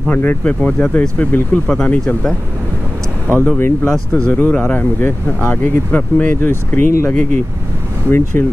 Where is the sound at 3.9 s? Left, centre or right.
Centre.